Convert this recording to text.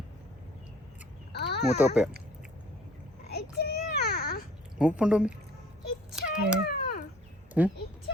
മൂത്ത കപ്പയാ. ഉപ്പുണ്ടോ?